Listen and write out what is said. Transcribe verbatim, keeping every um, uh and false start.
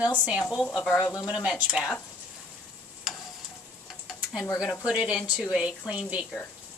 Sample of our aluminum etch bath, and we're going to put it into a clean beaker.